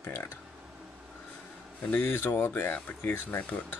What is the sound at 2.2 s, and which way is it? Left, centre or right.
Speech, left.